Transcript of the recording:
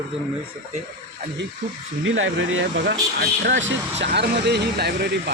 मिळू शकते आणि ही खूप जुनी लायब्ररी आहे. बघा, 1804मध्ये ही लायब्ररी.